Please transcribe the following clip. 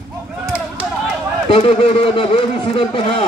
ತಡೆಗೋಡೆಯನ್ನು ಭೇದಿಸಿದಂತಹ.